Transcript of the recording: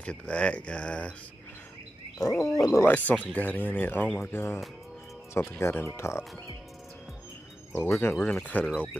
Look at that, guys. Oh, it looked like something got in it. Oh my God. Something got in the top. Well, we're gonna cut it open.